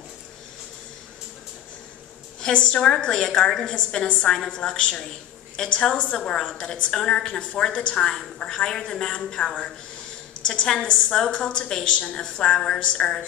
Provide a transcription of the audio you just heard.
Historically, a garden has been a sign of luxury. It tells the world that its owner can afford the time or hire the manpower to tend the slow cultivation of flowers, herbs,